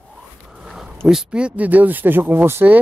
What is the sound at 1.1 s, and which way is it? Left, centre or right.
Speech, centre.